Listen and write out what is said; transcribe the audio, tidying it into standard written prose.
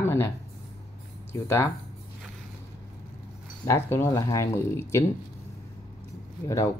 Này nè, chiều 8, đát của nó là 219 ở đầu.